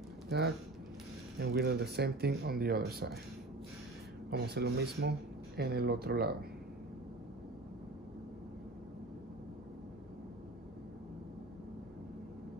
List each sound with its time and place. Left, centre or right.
1.4 s speech: right
4.3 s speech: right